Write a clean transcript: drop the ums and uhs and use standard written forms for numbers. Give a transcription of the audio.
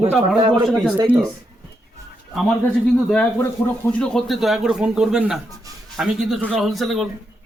গোটা ভারতবর্ষের কাছে পিস। আমার কাছে কিন্তু দয়া করে কোনো খুচরো করতে দয়া করে ফোন করবেন না, আমি কিন্তু টোটাল হোলসেলে।